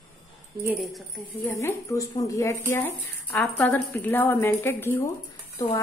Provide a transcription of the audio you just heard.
ये देख सकते हैं, ये हमने 2 स्पून घी ऐड किया है। आपका अगर पिघला हुआ मेल्टेड घी हो तो।